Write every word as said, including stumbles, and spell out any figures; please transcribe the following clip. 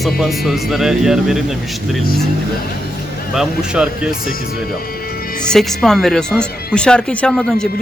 Sapan sözlere yer verilmemiş drill müzik gibi. Ben bu şarkıya sekiz veriyorum. sekiz puan veriyorsunuz. Bu şarkıyı çalmadan önce biliyor